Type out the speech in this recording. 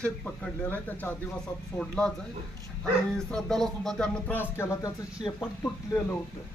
पकडलेला आहे, त्याच्या अधिवासात सोडला जाईल. आणि श्रद्धाला सुद्धा त्यांना त्रास केला, त्याचं शेपाट तुटलेलं होतं.